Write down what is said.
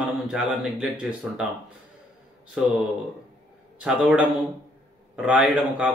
మనము చాలా నెగ్లెక్ట్ చేస్తుంటాం. సో చదవడము, రాయడము కాకుండా.